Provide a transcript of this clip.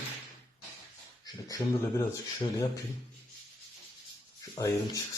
Şöyle kömürle birazcık şöyle yapayım. Şu ayrım çıksın.